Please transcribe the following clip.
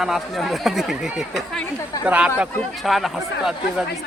असल्यामुळे तर आता खूप छान हसतात ते.